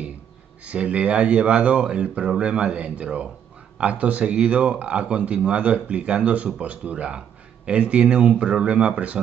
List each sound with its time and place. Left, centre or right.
0.7 s speech: right